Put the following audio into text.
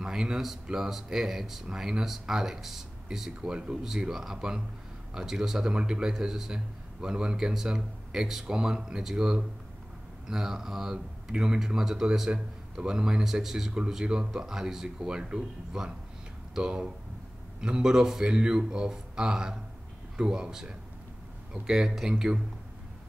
Minus plus x minus r x is equal to zero. આ પણ zero સાથે multiply થઈ જશે. One one cancel, x common ને ઝીરો ડિનોમિનેટરમાં જતો રહેશે, તો one minus x is equal to zero, તો r is equal to one. તો number of value of r two આવશે. Okay, thank you.